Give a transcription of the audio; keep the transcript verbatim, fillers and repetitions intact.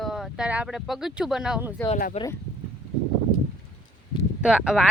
તો અત્યારે આપણે પગથિયું બનાવવાનું છે ઓલા પર. તો.